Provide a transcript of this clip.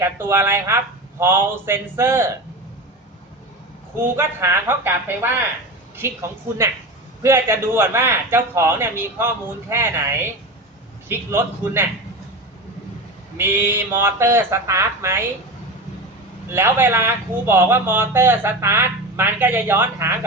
กับตัวอะไรครับ Hall Sensor ครูก็ถามเขากลับไปว่าคลิกของคุณน่ะเพื่อจะดูก่อนว่าเจ้าของเนี่ยมีข้อมูลแค่ไหน คลิกรถคุณน่ะมีมอเตอร์สตาร์ทไหม แล้วเวลาครูบอกว่ามอเตอร์สตาร์ทมันก็จะย้อนถาม